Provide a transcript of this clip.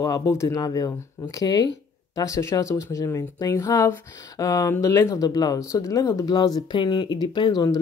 Or above the navel. Okay, that's your shoulder to waist measurement. Then you have the length of the blouse. So the length of the blouse, depending, it depends on the